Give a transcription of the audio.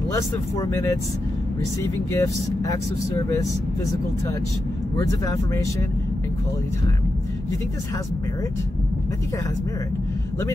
Less than 4 minutes, receiving gifts, acts of service, physical touch, words of affirmation, and quality time. Do you think this has merit? I think it has merit. Let me